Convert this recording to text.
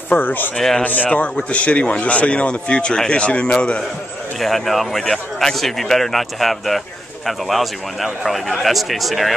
First, and start with the shitty one, just so you know in the future, in case you didn't know that. Yeah, no, I'm with you. Actually, it'd be better not to have the lousy one. That would probably be the best case scenario.